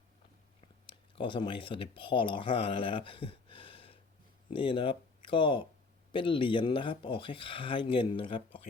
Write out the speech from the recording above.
ก็สมัยเสด็จพ่อร.5นั่นแหละครับ นี่นะครับก็เป็นเหรียญนะครับ ออกคล้ายๆเงินนะครับออก